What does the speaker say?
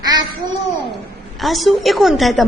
આસુનું. આસુ એ કોણ થાય?